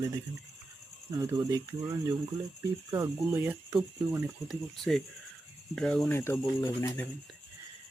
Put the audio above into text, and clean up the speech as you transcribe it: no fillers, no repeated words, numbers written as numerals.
দেখেন হয়তো দেখতে পাবেন জুম করলে পিঁপড়াগুলো এত পরিমাণে ক্ষতি করছে ড্রাগনে, তা বললে হবে না। দেখেন।